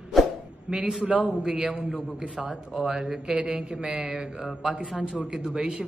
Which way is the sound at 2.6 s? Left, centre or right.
Right.